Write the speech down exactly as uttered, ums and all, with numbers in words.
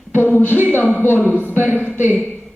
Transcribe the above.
Поможи нам волю зберегти.